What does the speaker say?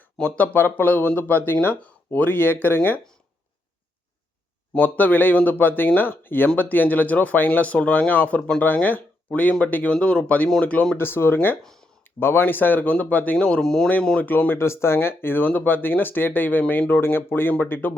மொத்த பரப்பளவு வந்து பார்த்திங்கன்னா 1 ஏக்கருங்க. மொத்த விலை வந்து பார்த்திங்கன்னா 85 லட்ச ரூபா ஃபைனலாக சொல்கிறாங்க, ஆஃபர் பண்ணுறாங்க. புளியம்பட்டிக்கு வந்து ஒரு 13 கிலோமீட்டர்ஸ் வருங்க. பவானி சாகருக்கு வந்து பார்த்திங்கன்னா ஒரு 3 கிலோமீட்டர்ஸ் தாங்க. இது வந்து பார்த்திங்கன்னா state highway main ரோடுங்க, புளியம்பட்டி டு.